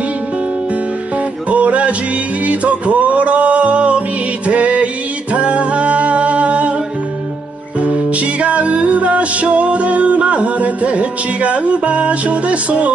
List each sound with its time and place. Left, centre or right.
1.5 s music: right
7.8 s music: right